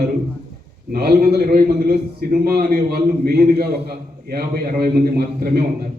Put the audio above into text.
420 మందిలో సినిమా అనే వాళ్ళు మెయిన్గా ఒక 50-60 మంది మాత్రమే ఉన్నారు.